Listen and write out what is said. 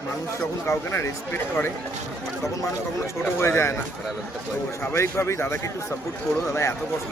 মানুষ যখন কাউকে না রেসপেক্ট করে, তখন মানুষ কখনো ছোট হয়ে যায় না। তো স্বাভাবিকভাবেই দাদাকে একটু সাপোর্ট করো। দাদা এত কষ্ট।